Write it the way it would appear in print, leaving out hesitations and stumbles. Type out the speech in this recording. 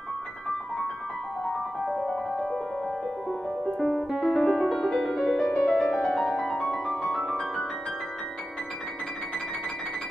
(no speech)